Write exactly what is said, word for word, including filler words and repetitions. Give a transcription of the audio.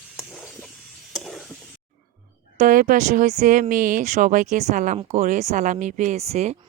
তো এই পাশে হয়েছে মেয়ে সবাইকে সালাম করে সালামি পেয়েছে।